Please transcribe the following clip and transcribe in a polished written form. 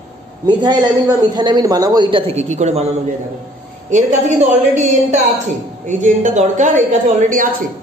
Methyl amine বা মিথানামিন বানাবো এটা থেকে, কি করে বানানো যায় দেখো। এর কাছে কিন্তু অলরেডি এনটা আছে, এই যে এনটা দরকার এর কাছে অলরেডি আছে।